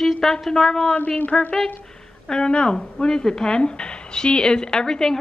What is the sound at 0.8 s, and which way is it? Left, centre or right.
A woman's voice, left.